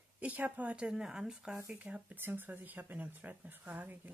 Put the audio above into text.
Ich habe heute eine Anfrage gehabt, beziehungsweise ich habe in dem Thread eine Frage